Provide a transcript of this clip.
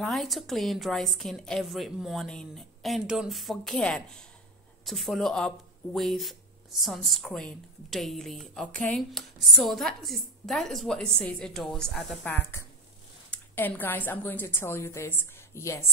Apply to clean dry skin every morning, and don't forget to follow up with sunscreen daily. Okay, so that is what it says it does at the back. And guys, I'm going to tell you this. Yes.